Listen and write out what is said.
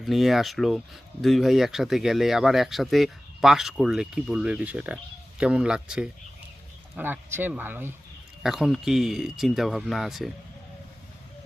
নিয়ে আসলো, দুই ভাই একসাথে গেলে আবার একসাথে পাশ করলে, কি বলবে বিষয়টা কেমন লাগছে? লাগছে ভালোই। এখন কি চিন্তা ভাবনা আছে?